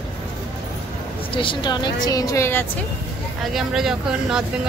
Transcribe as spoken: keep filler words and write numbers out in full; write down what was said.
স্টেশনটা অনেক চেঞ্জ হয়ে গেছে। আগে আমরা যখন নর্থ বেঙ্গল।